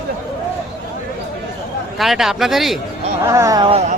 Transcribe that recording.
কার এটা, আপনাদেরই?